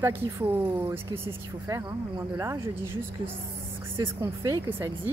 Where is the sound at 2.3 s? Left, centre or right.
Centre.